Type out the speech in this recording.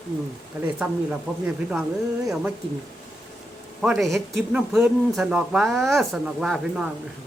ก็เลยซ้ำนี่ล่ะพ่อแม่พี่น้องเอ้ยเอามากิน พอได้เฮ็ดคลิปน้ำเพิ่นสนอกว่าสนอกว่าพี่น้อง